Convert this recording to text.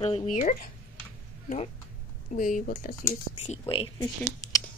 Really weird. No, we will just use Seatway.